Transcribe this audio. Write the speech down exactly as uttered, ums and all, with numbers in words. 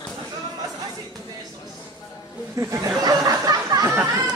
Mas asik pesos.